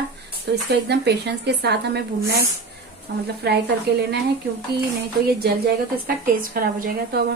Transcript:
तो इसको एकदम पेशेंस के साथ हमें भूनना है, मतलब फ्राई करके लेना है, क्योंकि नहीं तो ये जल जाएगा तो इसका टेस्ट खराब हो जाएगा। तो अब।